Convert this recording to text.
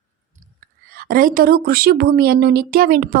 ರೈತರು ಕೃಷಿ ಭೂಮಿಯನ್ನು ನಿತ್ಯ ವಿಂಡ್.